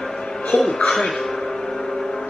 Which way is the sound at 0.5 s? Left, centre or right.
Left.